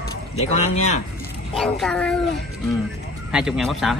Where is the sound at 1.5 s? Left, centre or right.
Centre.